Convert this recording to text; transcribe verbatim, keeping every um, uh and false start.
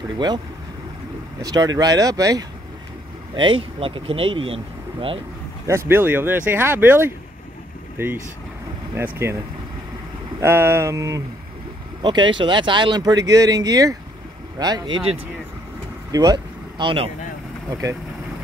Pretty well. It started right up, eh? Eh? Like a Canadian, right? That's Billy over there. Say hi, Billy. Peace. That's Kenneth. Um, okay, so that's idling pretty good in gear, right? Engine. Do what? Oh, no. Okay.